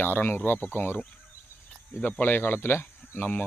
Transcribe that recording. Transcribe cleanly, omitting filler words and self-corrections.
600 ரூபா பக்கம் வரும். இதை பழைய காலத்தில் நம்ம.